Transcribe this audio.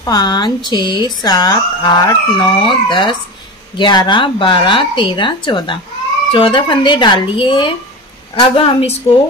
5 6 7 8 9 10 11 12 13 14, 14 फंदे डाल लिए हैं। अब हम इसको